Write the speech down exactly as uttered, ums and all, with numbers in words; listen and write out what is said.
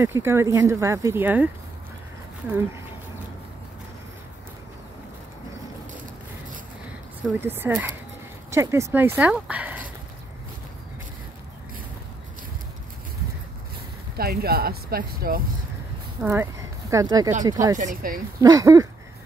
We could go at the end of our video. Um, so we just uh, check this place out. Danger, asbestos. Alright, don't, don't go too close. Don't touch anything. No.